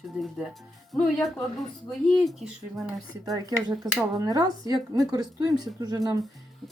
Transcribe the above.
Сюди йде. Ну, я кладу свої, ті, що в мене всі, так, як я вже казала не раз, як ми користуємося, дуже нам.